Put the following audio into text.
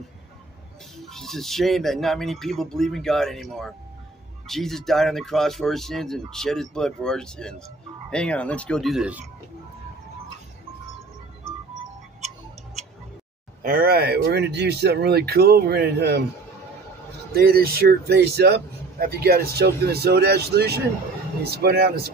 It's a shame that not many people believe in God anymore. Jesus died on the cross for our sins and shed his blood for our sins. Hang on, let's go do this. All right, we're going to do something really cool. We're going to lay this shirt face up after you got it soaked in the soda ash solution. You spun it out in the